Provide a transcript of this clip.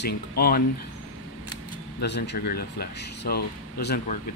Sync on doesn't trigger the flash, so doesn't work with.